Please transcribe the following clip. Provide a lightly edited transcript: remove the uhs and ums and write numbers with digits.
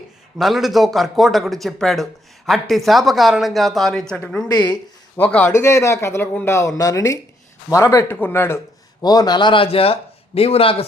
నలుడితో కర్కోటకుడు చెప్పాడు. అట్టి శాప కారణంగా తాను ఇచ్చటి నుండి ఒక అడుగైనా కదలకుండా ఉన్నానని మొరబెట్టుకున్నాడు. ఓ నలరాజా, నీవు నాకు